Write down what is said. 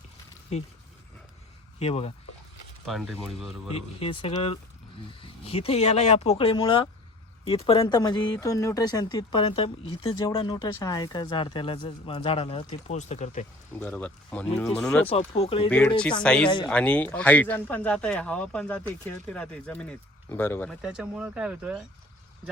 हे बघा. पांढरी मुळी, बरोबर. हे सगळं इथे याला या पोकळीमुळं इथपर्यंत, म्हणजे इथून न्यूट्रिशन तिथपर्यंत, इथं जेवढा न्यूट्रिशन आहे का झाड त्याला झाडाला ते पोहोचत करते. बरोबर, म्हणूनच पोकळी बेडची साईज आणि हाईट. ऑक्सिजन पण जात आहे, हवा पण जाते, खेळती राहते जमिनीत. मग त्याच्यामुळं काय होतं?